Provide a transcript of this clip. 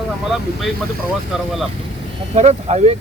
आम्हाला मुंबईमध्ये प्रवास करावा लागतो. खरंच हायवे.